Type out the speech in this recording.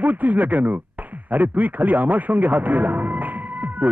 বুঝছিস না কেন? আরে তুই খালি আমার সঙ্গে হাত মেলা।